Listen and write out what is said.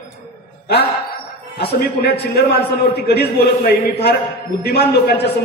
हा, असं मी पुण्यात चिल्लर माणसांवरती कधीच बोलत नाही. मी फार बुद्धिमान लोकांच्या.